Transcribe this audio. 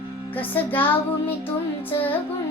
कसं गाऊ मी तुमचं गुण.